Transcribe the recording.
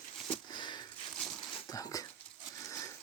Так.